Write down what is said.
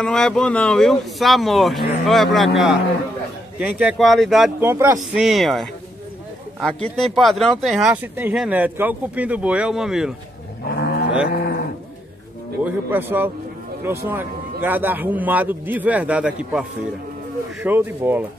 Não é bom não, viu? Só mostra. Olha pra cá. Quem quer qualidade, compra assim, ó. Aqui tem padrão, tem raça e tem genética. Olha o cupim do boi, olha o mamilo. Certo? Hoje o pessoal trouxe uma gado arrumado de verdade aqui pra feira. Show de bola.